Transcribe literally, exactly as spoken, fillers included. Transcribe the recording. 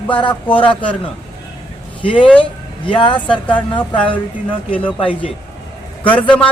बारा कोरा करणं हे या सरकारनं प्रायोरिटीनं केलं पाहिजे. कर्जमाफी.